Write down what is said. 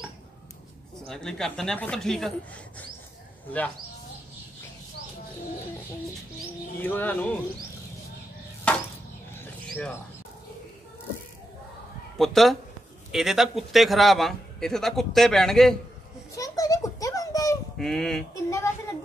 سائیکل ہی کر دیندے آ پت ٹھیک۔ لیا، کی ہویا نوں؟ اچھا پت، ایہدے تاں کتے خراب آ، ایہدے تاں کتے پین گے۔ اچھا انکل جی، کتے بندے؟ ہوں۔ کنے پیسے لگے؟